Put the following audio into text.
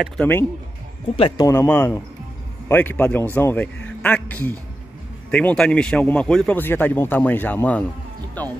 Também? Completona, mano. Olha que padrãozão, velho. Aqui. Tem vontade de mexer em alguma coisa pra você já tá de bom tamanho já, mano? Então,